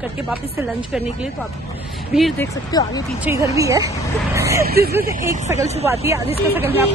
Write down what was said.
करके वापस से लंच करने के लिए। तो आप भीड़ देख सकते हो, आगे पीछे इधर भी है, जिसमें से एक शकल छुपाती है, आज इसका शकल मैं।